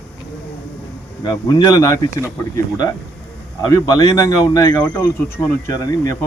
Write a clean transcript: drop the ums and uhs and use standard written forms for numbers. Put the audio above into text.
గుంజలు నాటించినప్పటికీ కూడా అవి బలహీనంగా ఉన్నాయి కాబట్టి వాళ్ళు చొచ్చుకొని వచ్చారని నెపం.